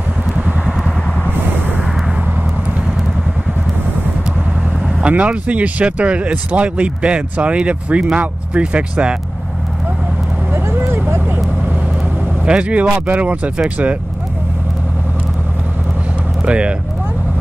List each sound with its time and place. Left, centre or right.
5.0 s speech: right
10.5 s a sound: right
12.4 s speech: centre
16.4 s speech: centre